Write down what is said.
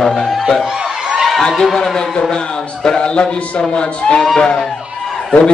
I'm at. But I do want to make the rounds, but I love you so much, and we'll be.